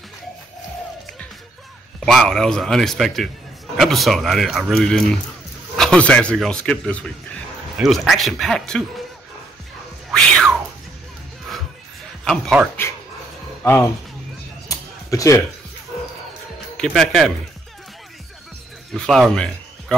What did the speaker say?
Wow, that was an unexpected episode. I really didn't. I was actually gonna skip this week. And it was action-packed too. Whew. I'm parched. But yeah, get back at me. The Flower Man.